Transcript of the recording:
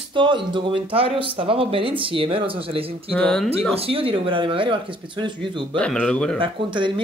Il documentario Stavamo bene insieme, non so se l'hai sentito. Ti No. consiglio di recuperare magari qualche ispezione su YouTube. Me lo recupererò. Racconta del